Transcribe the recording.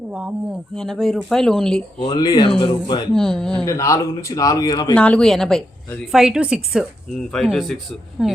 వామ్మో, 80 రూపాయలు only. Only 80 రూపాయలు. అంటే 4 నుంచి 4.80. 4.80. అది. 5 to 6. 5 to 6.